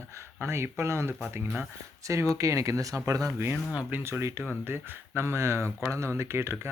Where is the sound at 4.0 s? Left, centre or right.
Right.